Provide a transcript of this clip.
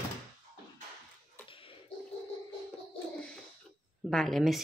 Vale, me